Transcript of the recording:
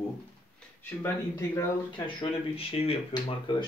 Şimdi ben integral alırken şöyle bir şey yapıyorum arkadaşlar.